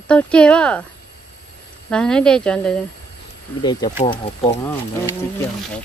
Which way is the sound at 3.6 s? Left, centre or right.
Centre.